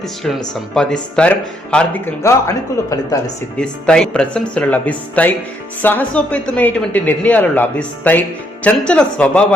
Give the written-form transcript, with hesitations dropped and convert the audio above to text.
ప్రతిష్టలను సంపాదిస్తారు. ఆర్థికంగా అనుకూల ఫలితాలు సిద్ధిస్తాయి. ప్రశంసలు లభిస్తాయి. సాహసోపేతమైనటువంటి నిర్ణయాలు లాభిస్తాయి. చంచల స్వభావాన్ని.